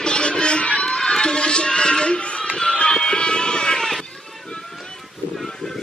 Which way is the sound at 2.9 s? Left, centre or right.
Left.